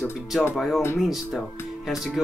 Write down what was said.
Be dull by all means though. Has to go.